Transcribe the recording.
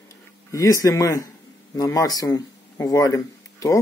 Если мы на максимум увалим ток,